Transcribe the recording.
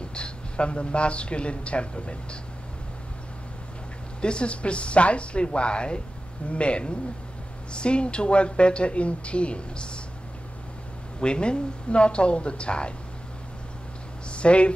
From the masculine temperament. This is precisely why men seem to work better in teams. Women, not all the time. Save